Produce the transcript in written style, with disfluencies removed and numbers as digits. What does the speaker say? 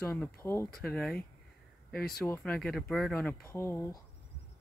On the pole today. Every so often I get a bird on a pole.